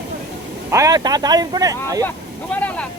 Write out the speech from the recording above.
తాడు ఇరుకునే. అయ్యో. నువ్వు.